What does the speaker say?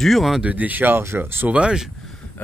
Hein, de décharge sauvage.